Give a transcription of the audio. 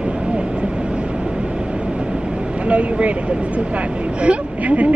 I know you're ready because it's too hot to be crazy.